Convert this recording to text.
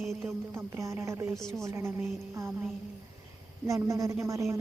സമയത്തും തമ്പുരാനോട് അപേക്ഷിച്ചു കൊള്ളണമേ. ആമേൻ. നന്മ നിറഞ്ഞ മറിയമേ.